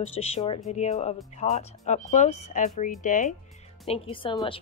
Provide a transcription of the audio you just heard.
Post a short video of a pot up close every day. Thank you so much.